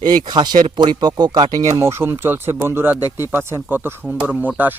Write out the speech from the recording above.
এই ঘাসের পরিপক্ক কাটিং এর মৌসুম চলছে বন্ধুরা, দেখতেই পাচ্ছেন কত সুন্দর মোটা।